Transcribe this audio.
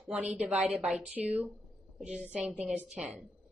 20 divided by 2, which is the same thing as 10.